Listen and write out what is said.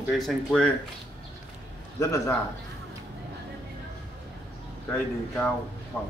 Cây sanh quê rất là già, cây thì cao khoảng.